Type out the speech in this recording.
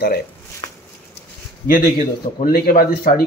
है। ये देखिए दोस्तों, खोलने के बाद इस साड़ी।